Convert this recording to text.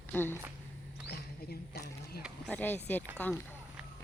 ตาก็ยังตาแห้ง บ่ได้เซ็ตกล้อง